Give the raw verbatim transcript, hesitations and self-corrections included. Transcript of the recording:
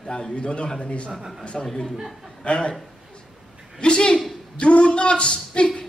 Uh, you don't know Hainanese. Uh, some of you do. All right. You see, do not speak.